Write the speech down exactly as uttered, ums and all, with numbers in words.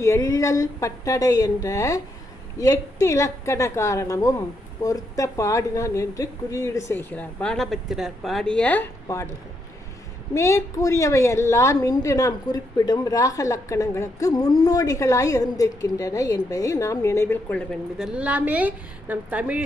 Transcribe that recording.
எள்ளல் பட்டடை என்ற எட்டு இலக்கண காரணமும் பொருத்த பாடினான் என்று குறியீடு செய்கிறார் பாணபத்திரர் பாடிய பாடல்கள். மேற்கூறியவையெல்லாம் இன்று நாம் குறிப்பிடும் ராக லக்கணங்களுக்கு முன்னோடிகளாய் இருந்திருக்கின்றன என்பதை நாம் நினைவில் கொள்ள வேண்டும். இதெல்லாமே நம் தமிழ்.